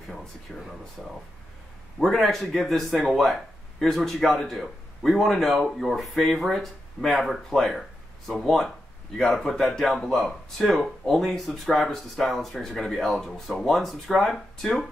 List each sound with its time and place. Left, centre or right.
0.6 s speech: centre